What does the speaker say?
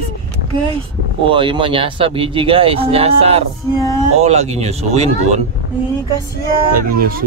Guys. Wah, ini mah nyasar biji guys, nyasar. Oh, lagi nyusuin, Bun. Ih, kasihan. Lagi nyusuin.